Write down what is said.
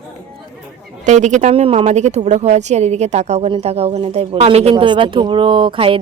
তো এদিকে তো আমি মামাদিকে থুবড়ো খাওয়াচ্ছি, আর এদিকে তাকা ওখানে তাকা ওখানে, তাই আমি কিন্তু এবার থুবড়ো খাইয়ে।